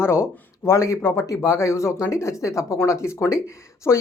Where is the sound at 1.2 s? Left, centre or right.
Left.